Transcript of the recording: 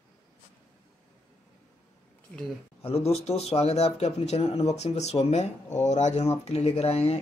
ठीक है। हेलो दोस्तों, स्वागत है आपके अपने channel unboxing with स्वम में। और आज हम आपके लिए लेकर आए हैं।